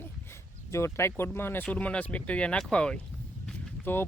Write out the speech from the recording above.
જો ટ્રાઇકોડર્મા અને Pseudomonas bacteria નાખવા હોય તો.